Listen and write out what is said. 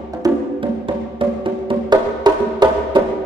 (no speech)